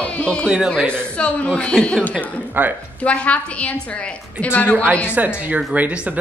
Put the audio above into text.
We'll clean it later. You're so annoying. We'll clean it later. All right. Do I have to answer it? If I don't want to answer it? I just said to your greatest ability.